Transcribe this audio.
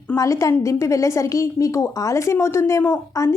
మళ్ళీ తను దింపి వెళ్ళేసరికి మీకు ఆలస్యం అవుతుందేమో అంది.